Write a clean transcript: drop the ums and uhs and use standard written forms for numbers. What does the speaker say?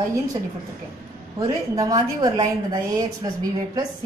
ஒய்ன்னு சொல்லி கொடுத்துருக்கேன். ஒரு இந்த மாதிரி ஒரு லைன் இருந்தால் ax plus by plus.